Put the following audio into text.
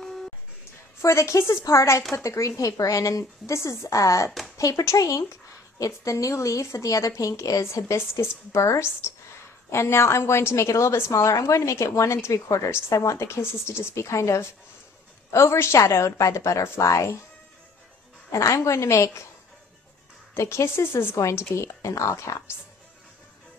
For the kisses part, I've put the green paper in, and this is Papertrey Ink. It's the new leaf, and the other pink is Hibiscus Burst. And now I'm going to make it a little bit smaller. I'm going to make it 1 3/4 because I want the kisses to just be kind of overshadowed by the butterfly. And I'm going to make the kisses is going to be in all caps.